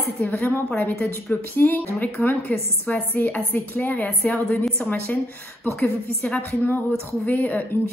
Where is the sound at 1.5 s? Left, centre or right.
Left.